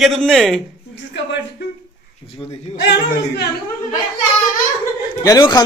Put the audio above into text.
क्या तुमने? जिसका बर्थडे उसको देखिए, उसको यार वो खाना।